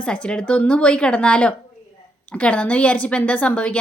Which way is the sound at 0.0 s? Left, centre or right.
Left.